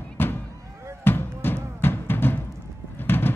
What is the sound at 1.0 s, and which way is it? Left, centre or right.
Music, left.